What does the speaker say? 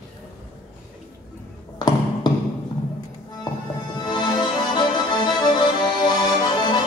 (no speech)